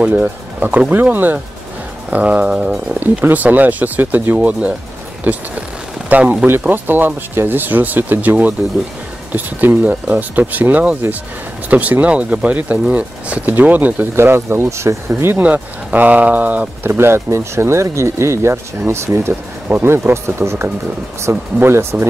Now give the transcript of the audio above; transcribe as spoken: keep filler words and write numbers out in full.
Более округленная, и плюс она еще светодиодная. То есть там были просто лампочки, а здесь уже светодиоды идут. То есть вот именно стоп-сигнал здесь, стоп-сигнал и габарит, они светодиодные, то есть гораздо лучше их видно, а, потребляют меньше энергии и ярче они светят. Вот, ну и просто это уже как бы более современный.